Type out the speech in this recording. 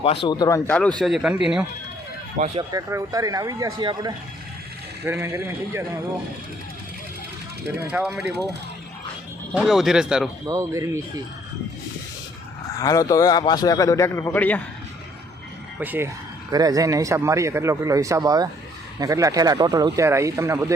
પાછું ઉતરવાનું ચાલુ જ છે હજી કન્ટિન્યુ. પાછું એક ટ્રેક્ટર ઉતારીને આવી ગયા છીએ આપણે. ગરમી ગરમી થઈ ગયા, તમે જુઓ, ગરમી થવા માંડી બહુ. શું કેવું ધીરજ તારું? બહુ ગરમી છે. હાલો, તો હવે આ પાછું એકાદો ટ્રેક્ટર પકડીએ, પછી ઘરે જઈને હિસાબ મારીએ, કેટલો કેટલો હિસાબ આવે ને કેટલા ઠેલા ટોટલ ઉતાર્યા એ તમને બધું.